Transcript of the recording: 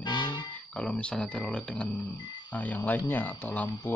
ini kalau misalnya telolet dengan yang lainnya atau lampu